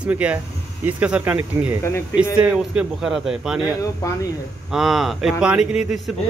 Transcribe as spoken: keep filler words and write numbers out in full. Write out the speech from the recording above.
इसमें क्या है? इसका सर कनेक्टिंग है, कनेक्टिंग इससे उसके बुखार आता है पानी। नहीं, वो पानी है। हाँ, ये पानी के लिए तो इससे।